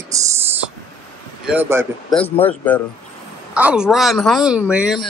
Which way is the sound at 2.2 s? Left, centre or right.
Centre.